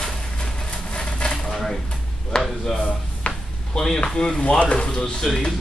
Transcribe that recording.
All right. Well, that is plenty of food and water for those cities.